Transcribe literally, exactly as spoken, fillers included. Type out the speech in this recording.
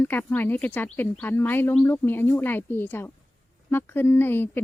กาบหอยนี่ก็จัดเป็นพันธุ์ไม้ล้มลุกมีอายุหลายปีเจ้า มักขึ้นในเป็น